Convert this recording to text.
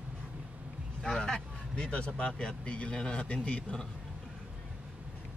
Diba? Dito sa paakyat, tigil na natin dito.